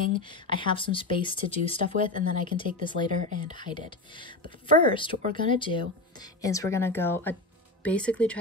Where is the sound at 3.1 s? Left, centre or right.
Right.